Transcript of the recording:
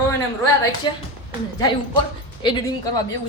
એને એમ રોયા રાખશે અને જાય ઉપર એડિટિંગ કરવા બેવું.